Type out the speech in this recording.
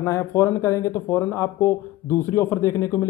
है। फ़ौरन करेंगे तो फ़ौरन आपको दूसरी ऑफर देखने को मिलेगी।